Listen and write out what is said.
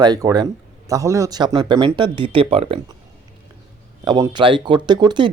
Try করেন তাহলে হচ্ছে আপনার পেমেন্টটা দিতে পারবেন এবং ট্রাই করতে করতেই।